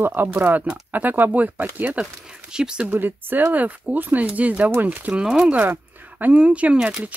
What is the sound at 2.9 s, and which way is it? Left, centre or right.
Speech, right.